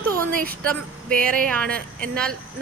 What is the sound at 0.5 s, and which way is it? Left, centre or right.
A woman's voice, centre.